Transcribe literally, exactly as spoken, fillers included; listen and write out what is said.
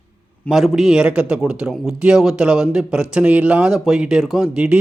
மறுபடியும் இறக்கத்தை கொடுத்துரும். உத்தியோகத்தில் வந்து பிரச்சனை இல்லாத போய்கிட்டே இருக்கும். திடீர்.